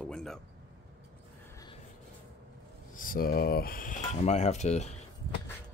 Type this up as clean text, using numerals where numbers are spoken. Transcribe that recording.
The window. So I might have to.